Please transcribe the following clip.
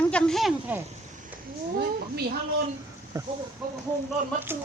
จังแห้งแท้ บักหมี่เฮาลน เขาคงลนมัดตู้